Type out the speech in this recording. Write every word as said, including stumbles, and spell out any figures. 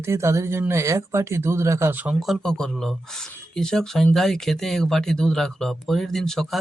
তাদের জন্য এক বাটি দুধ রাখার সংকল্প করল। কৃষক সন্ধ্যায় ক্ষেতে এক বাটি দুধ রাখল। পরের দিন সকাল।